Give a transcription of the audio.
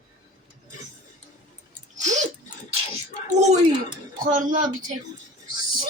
Oy, karnına bir tek.